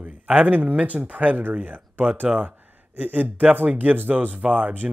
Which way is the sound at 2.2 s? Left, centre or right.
Right.